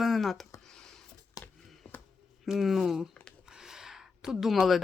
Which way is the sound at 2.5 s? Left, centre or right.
Centre.